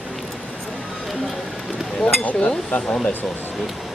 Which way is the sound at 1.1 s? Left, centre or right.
Centre.